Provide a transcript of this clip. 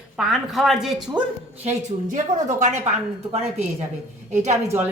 পান খাওয়ার যে চুন, সেই চুন যে কোনো দোকানে, পান দোকানে পেয়ে যাবে। এইটা আমি জলে।